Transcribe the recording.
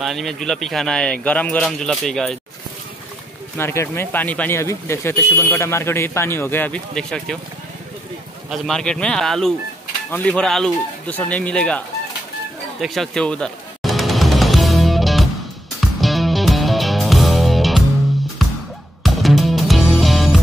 पानी में जुलापी खाना है, गरम गरम जुलापी गाइस। मार्केट में पानी पानी अभी देख सकते हो, सुबनकोटा मार्केट में पानी हो गया अभी देख सकते हो। आज मार्केट में आलू ओनली फॉर आलू, दूसरा नहीं मिलेगा, देख सकते हो उधर।